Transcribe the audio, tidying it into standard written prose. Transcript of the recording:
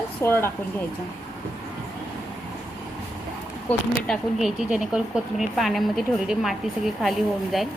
सोडा टाकून घ्यायचा. कोथिंबीर टाकून घ्यायची, जेणेकरून कोथिंबीर पाण्यामध्ये ठेवलेली माती सगळी खाली होऊन जाईल.